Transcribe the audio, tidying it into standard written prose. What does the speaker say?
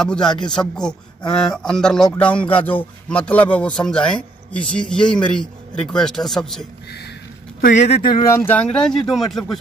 बुझा के सबको अंदर लॉकडाउन का जो मतलब है वो समझाएं। यही मेरी रिक्वेस्ट है सबसे। तो ये थे तेलूराम जांगड़ा जी, तो मतलब कुछ।